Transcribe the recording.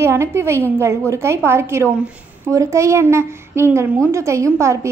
அனுப்பி வையுங்கள். ஒரு கை பார்க்கிறோம். ஒரு கை என்ன, நீங்கள் மூன்று கையும் பார்ப்பீர்கள்.